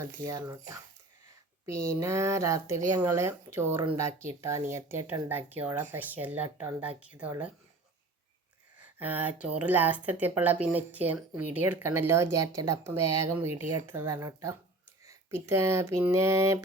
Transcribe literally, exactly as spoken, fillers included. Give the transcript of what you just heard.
മതിയായിരുന്നു കേട്ടോ. പിന്നെ രാത്രി ഞങ്ങൾ ചോറുണ്ടാക്കിട്ടോ, അനിയത്തിയായിട്ട് ഉണ്ടാക്കിയോളെ സ്പെഷ്യലാട്ടോ ഉണ്ടാക്കിയതോള്. ചോറ് ലാസ്റ്റ് എത്തിയപ്പോഴാണ് പിന്നെ വീഡിയോ എടുക്കണമല്ലോ വിചാരിച്ചിട്ട് അപ്പം വേഗം വീഡിയോ എടുത്തതാണ് കേട്ടോ. പിന്നെ പിന്നെ.